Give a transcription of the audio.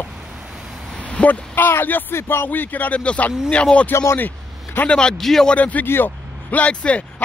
But all you see on weekend of them just a nyam out your money. And them a give what them figure. Like say,